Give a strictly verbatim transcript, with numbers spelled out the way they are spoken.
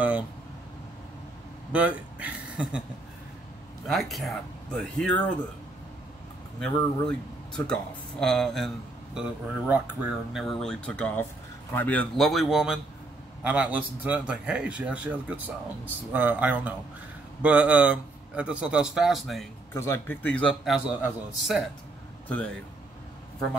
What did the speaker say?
Um, but Nightcap, the hero that never really took off, uh, and the rock career never really took off. Might be a lovely woman. I might listen to it and think, hey, she actually has good songs. Uh, I don't know. But um, I just thought that was fascinating because I picked these up as a, as a set today from my